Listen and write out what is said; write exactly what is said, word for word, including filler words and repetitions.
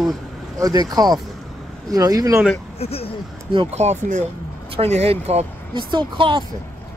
Or they're coughing. You know, even though they're, you know, coughing, they turn your head and cough, you're still coughing.